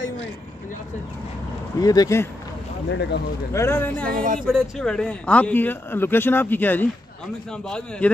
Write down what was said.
ये देखें। बड़े लेने आए हैं जी, बड़े अच्छे बड़े हैं। आपकी लोकेशन आपकी क्या है जी? हम इस्लामाबाद में। ये।